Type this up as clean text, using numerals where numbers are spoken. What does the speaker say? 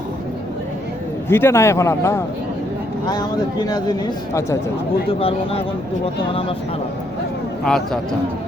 হিটে নাই এখন আর না? ভাই, আমাদের কেনা জিনিস। আচ্ছা আচ্ছা। বলতে পারবো না এখন তো, বর্তমানে আমরা সারা। আচ্ছা আচ্ছা।